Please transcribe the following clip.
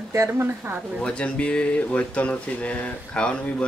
ત્યારે મને સારું. વજન બી વધતો નથી ને ખાવાનું બી.